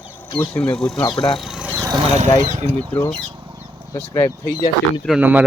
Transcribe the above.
ઓછી મેકું છું. આપણા તમારા ગાઈસથી મિત્રો સબસ્ક્રાઈબ થઈ જશે મિત્રો. અમારા.